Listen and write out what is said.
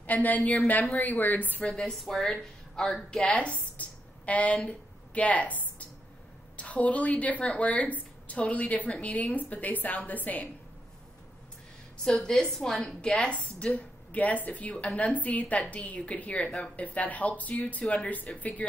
And then your memory words for this word are guest and guest. Totally different words, totally different meanings, but they sound the same. So this one, guessed, guessed, if you enunciate that D, you could hear it. If that helps you to figure